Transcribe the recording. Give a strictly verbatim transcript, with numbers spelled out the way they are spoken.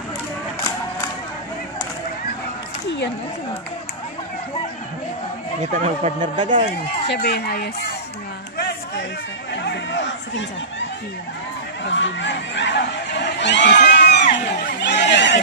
Kian, ano? Ngita na partner dagan. Siya ba yung highest nga score sa exam? Sa kinsa? Kian. Gablin. Ano kinsa? Kian.